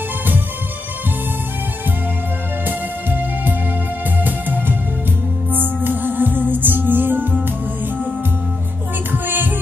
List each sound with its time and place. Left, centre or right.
2.6 s music: right
9.1 s music: right